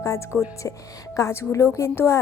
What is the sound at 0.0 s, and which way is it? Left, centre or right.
Speech, left.